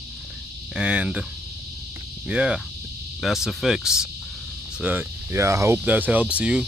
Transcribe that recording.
And yeah, that's the fix. So yeah, I hope that helps you.